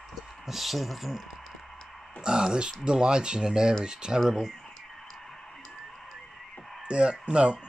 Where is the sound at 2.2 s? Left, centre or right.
Right.